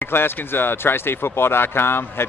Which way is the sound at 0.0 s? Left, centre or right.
Left.